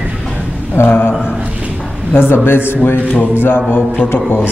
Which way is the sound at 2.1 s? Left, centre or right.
Left.